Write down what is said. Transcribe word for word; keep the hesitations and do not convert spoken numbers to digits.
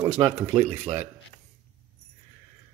One's not completely flat.